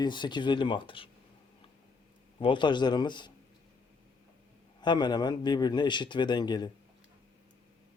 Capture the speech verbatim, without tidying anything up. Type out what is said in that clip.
bin sekiz yüz elli mah'tır. Voltajlarımız hemen hemen birbirine eşit ve dengeli.